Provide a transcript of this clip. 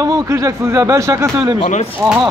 Camımı kıracaksınız ya, ben şaka söylemiştim. Aha.